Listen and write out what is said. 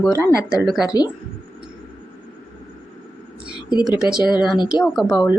గోంగూర నెత్తళ్ళు curry. ఇది prepare చేయడానికి ఒక బౌల్లో.